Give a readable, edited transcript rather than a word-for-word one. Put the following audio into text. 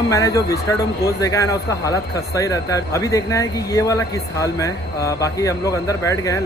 मैंने जो vistadome coach देखा है ना, उसका हालत खस्ता ही रहता है। अभी देखना है कि ये वाला किस हाल में है। बाकी हम लोग अंदर बैठ गए हैं।